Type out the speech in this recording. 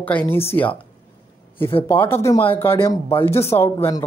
Hypokinesia. If a part of the myocardium bulges out when